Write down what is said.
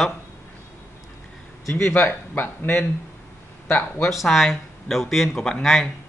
Chính vì vậy, bạn nên tạo website đầu tiên của bạn ngay.